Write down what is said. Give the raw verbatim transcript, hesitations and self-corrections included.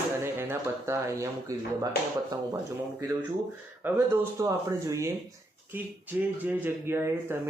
અને એના પત્તા અહીંયા મૂકી દીધા. બાકીના પત્તા હું બાજુમાં મૂકી દઉં છું. હવે દોસ્તો, આપણે જોઈએ કે જે જે જગ્યાએ તમે.